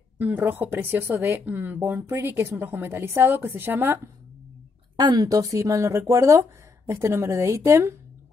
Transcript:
Un rojo precioso de Born Pretty, que es un rojo metalizado, que se llama Anto, si mal no recuerdo, este número de ítem.